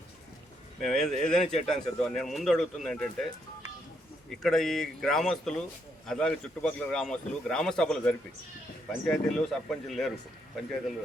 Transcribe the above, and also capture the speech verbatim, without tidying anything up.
మేము ఏది ఏదైనా చేయడానికి సిద్ధం. నేను ముందు అడుగుతుంది ఏంటంటే, ఇక్కడ ఈ గ్రామస్తులు, అలాగే చుట్టుపక్కల గ్రామస్తులు గ్రామ సభలు జరిపి, పంచాయతీలు సర్పంచులు లేరు, పంచాయతీలు.